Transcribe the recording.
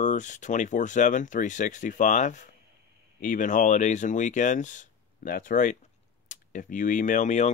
24/7, 365, even holidays and weekends. That's right. If you email me on